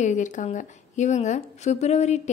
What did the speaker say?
எழுதியிருக்காங்க. இவங்க பிப்ரவரி.